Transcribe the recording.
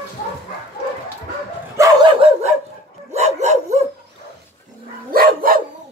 (no speech)